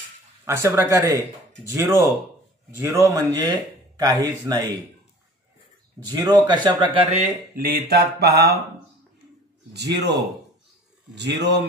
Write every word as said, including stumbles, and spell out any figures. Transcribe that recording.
अशा प्रकारे zero, zero म्हणजे काहीच नाही. झिरो कशा प्रकारे लिहितात पहा. Zero, zero.